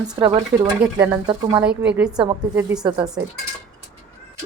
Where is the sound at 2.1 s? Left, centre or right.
Centre.